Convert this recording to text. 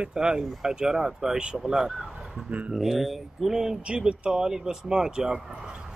هاي المحاجرات وهاي الشغلات. يقولون جيب التواليت بس ما جابوا.